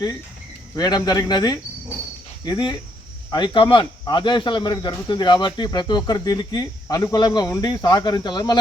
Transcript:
వేయడం జరిగినది. ఇది హైకమాండ్ ఆదేశాల మేరకు జరుగుతుంది కాబట్టి ప్రతి ఒక్కరు దీనికి అనుకూలంగా ఉండి సహకరించాలని మన.